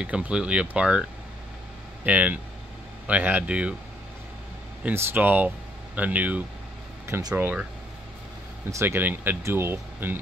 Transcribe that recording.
Completely apart, and I had to install a new controller. It's like getting a dual.